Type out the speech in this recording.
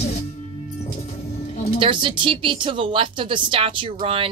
There's a teepee to the left of the statue, Ryan.